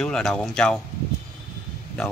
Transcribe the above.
Là đầu con trâu. Đầu.